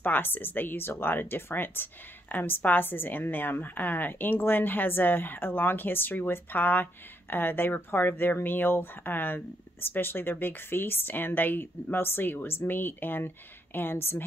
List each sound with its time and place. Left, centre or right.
0.0 s speech: left